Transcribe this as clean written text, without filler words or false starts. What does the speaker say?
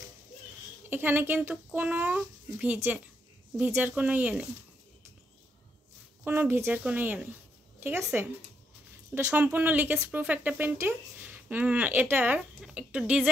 এখানে কিন্তু কোনো ভিজার কোনো ইয়ে নেই, কোনো ভিজার কোনো ইয়ে নেই, ঠিক আছে? এটা সম্পূর্ণ লিকেজ প্রুফ একটা পেন্টি। এটার একটু ডিজাইন।